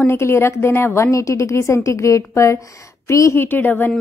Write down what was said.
होने के लिए रख देना है 180 डिग्री सेंटीग्रेड पर pre heated oven.